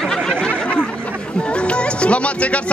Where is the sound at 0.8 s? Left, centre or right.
Left.